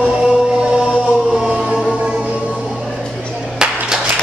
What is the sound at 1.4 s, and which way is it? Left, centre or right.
Choir, centre.